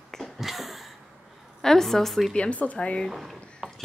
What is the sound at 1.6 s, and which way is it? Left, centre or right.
Speech, centre.